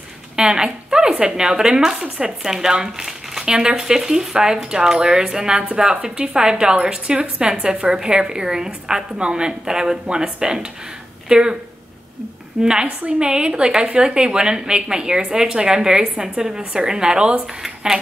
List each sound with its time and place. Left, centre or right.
0.4 s a woman's voice: centre
3.1 s crumpling: centre
3.4 s a woman's voice: centre
12.8 s a woman's voice: right